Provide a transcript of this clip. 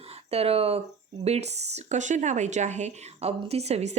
तर बीड्स कसे लावायचे आहे अगदी सविस्तर.